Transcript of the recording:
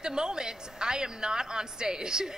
The moment, I am not on stage.